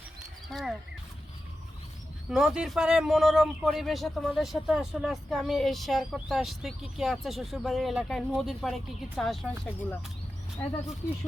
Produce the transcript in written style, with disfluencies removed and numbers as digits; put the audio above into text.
হ্যাঁ, নদীর পাড়ে মনোরম পরিবেশে তোমাদের সাথে আসলে আজকে আমি এই শেয়ার করতে আসছি কি কি আছে শ্বশুরবাড়ির এলাকায়, নদীর পাড়ে কি কি চাষ হয় সেগুলা। এই দেখো কি।